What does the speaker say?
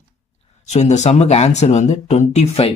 So இந்த சம்முக்கு answer வந்து 25.